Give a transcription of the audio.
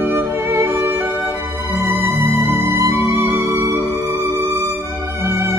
(no speech)